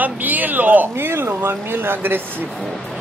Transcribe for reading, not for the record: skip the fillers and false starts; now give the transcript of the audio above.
Mamilo! Mamilo, mamilo é agressivo.